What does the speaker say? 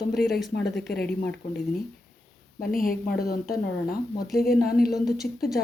ಕೊತ್ತಂಬರಿ ರೈಸ್ ಮಾಡೋದಕ್ಕೆ ರೆಡಿ ಮಾಡ್ಕೊಂಡಿದ್ದೀನಿ. ಬನ್ನಿ ಹೇಗೆ ಮಾಡೋದು ಅಂತ ನೋಡೋಣ. ಮೊದಲಿಗೆ ನಾನು ಇಲ್ಲೊಂದು ಚಿಕ್ಕ.